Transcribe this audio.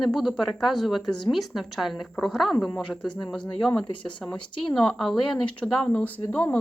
Не буду переказувати зміст навчальних програм, ви можете з ним ознайомитися самостійно, але я нещодавно усвідомила,